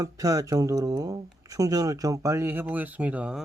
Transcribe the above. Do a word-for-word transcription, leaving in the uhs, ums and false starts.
정도로 충전을 좀 빨리 해보겠습니다.